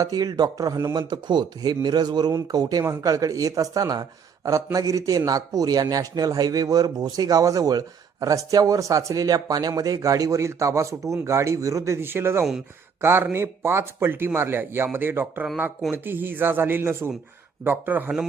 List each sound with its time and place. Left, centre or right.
0.0 s speech: right
0.9 s speech: right
3.0 s a man's voice: right
4.4 s a man's voice: right
11.9 s a man's voice: right